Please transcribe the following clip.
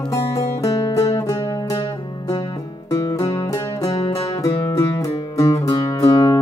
(no speech)